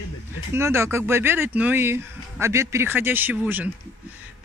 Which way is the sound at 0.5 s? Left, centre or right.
Centre.